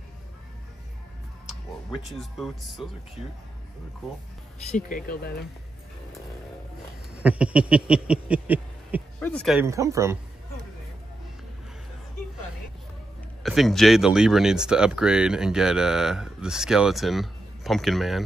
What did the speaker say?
Or witch's boots. Those are cute. Those are cool. She giggled at him. Where'd this guy even come from? Over there. Is he funny? I think Jade the Libra needs to upgrade and get the skeleton Pumpkin Man.